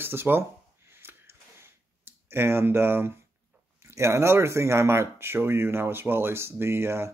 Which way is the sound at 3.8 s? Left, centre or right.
Right.